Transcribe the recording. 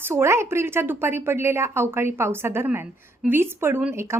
16 एप्रिलच्या दुपारी पडलेल्या अवकाळी पावसादरम्यान वीज पडून एका